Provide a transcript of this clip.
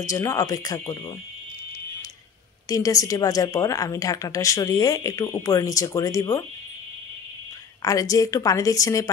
জন্য অপেক্ষা করব। 3টা সিটি বাজার পর আমি ঢাকনাটা সরিয়ে একটু উপরে নিচে করে দিব। আর যে একটু পানি দেখছেন, এই